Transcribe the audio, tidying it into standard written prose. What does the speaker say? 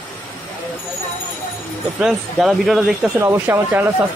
তো ফ্রেন্ডস, যারা ভিডিওটা দেখতেছেন অবশ্যই আমার চ্যানেলটা।